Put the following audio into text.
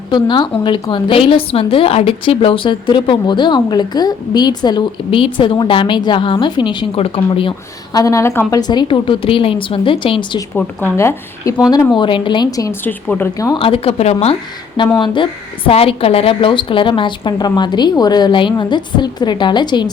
மட்டும்தான் உங்களுக்கு வந்து டெய்லர்ஸ் வந்து அடித்து ப்ளவுஸை திருப்பும் போது அவங்களுக்கு பீட்ஸ் எதுவும் டேமேஜ் ஆகாமல் ஃபினிஷிங் கொடுக்க முடியும். அதனால் compulsory 2 to 3 lines வந்து செயின் ஸ்டிச் போட்டுக்கோங்க. இப்போ வந்து நம்ம ஒரு 2 line chain stitch போட்டிருக்கோம். அதுக்கப்புறமா நம்ம வந்து சாரீ கலரை ப்ளவுஸ் கலரை மேட்ச் பண்ணுற மாதிரி ஒரு லைன் வந்து சில்க் த்ரெட்டால் செயின்.